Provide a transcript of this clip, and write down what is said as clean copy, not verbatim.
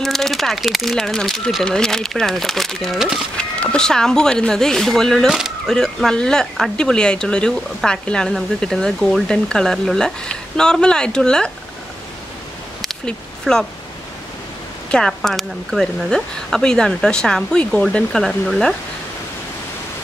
ഒരു പാക്കേജിങ്ങിലാണ് നമുക്ക് കിട്ടുന്നത്. ഞാൻ ഇപ്പോഴാണ് കേട്ടോ പൊട്ടിക്കുന്നത്. അപ്പോൾ ഷാമ്പു വരുന്നത് ഇതുപോലുള്ള ഒരു നല്ല അടിപൊളിയായിട്ടുള്ളൊരു പാക്കിലാണ് നമുക്ക് കിട്ടുന്നത്. ഗോൾഡൻ കളറിലുള്ള നോർമലായിട്ടുള്ള ഫ്ലിപ്പ് ഫ്ലോപ്പ് ക്യാപ്പാണ് നമുക്ക് വരുന്നത്. അപ്പോൾ ഇതാണ് കേട്ടോ ഷാമ്പു, ഈ ഗോൾഡൻ കളറിലുള്ള.